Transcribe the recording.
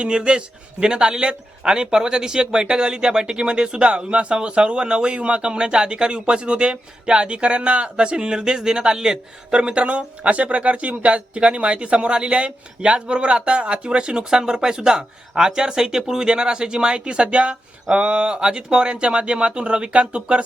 निर्देश देण्यात आलेले आहेत. आणि परवाच्या दिवशी एक बैठक झाली, त्या बैठकीमध्ये सुद्धा सर्व नवही विमा कंपन्यांचे अधिकारी उपस्थित होते. त्या अधिकाऱ्यांना तसे निर्देश देण्यात आलेले आहेत. तर मित्रांनो, अशा प्रकारची त्या ठिकाणी माहिती समोर आलेली आहे. याचबरोबर आता अतिवृष्टी नुकसान भरपाई सुद्धा आचारसंहितेपूर्वी देणार असल्याची माहिती सध्या अजित पवार यांच्या माध्यमातून रविकांत तुपकर.